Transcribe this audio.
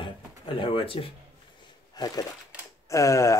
الهواتف هكذا.